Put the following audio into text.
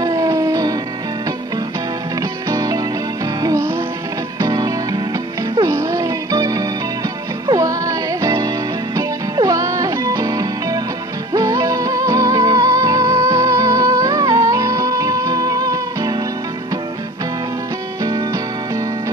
Why? Why? Why? Why? Why?